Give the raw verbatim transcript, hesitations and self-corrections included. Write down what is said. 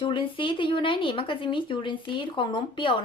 จุลินทรีย์ที่อยู่ในนี่มันก็จะมีจุลินทรีย์ของนมเปรี้ยว